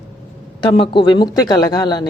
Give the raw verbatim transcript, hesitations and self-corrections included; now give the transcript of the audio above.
తమకు విముక్తి కలగాలని.